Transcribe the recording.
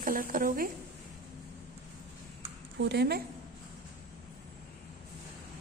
Colour करोगे पूरे में।